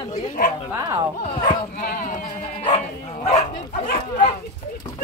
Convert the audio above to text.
Wow.